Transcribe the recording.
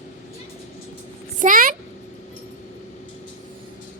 Sen?